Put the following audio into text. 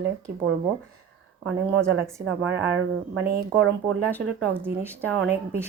কি বলবো, অনেক মজা লাগছিল আমার। আর মানে গরম পড়লে আসলে টক জিনিসটা অনেক বেশি।